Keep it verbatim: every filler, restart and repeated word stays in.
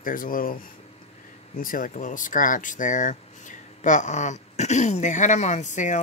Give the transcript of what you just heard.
There's a little, you can see like a little scratch there. But um, they had them on sale.